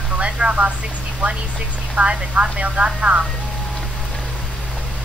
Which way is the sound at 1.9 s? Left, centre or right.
Right.